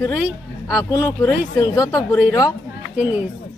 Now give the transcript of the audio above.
Kwrwi, kunu kwrwi, chwng joto bwrwi rok chini.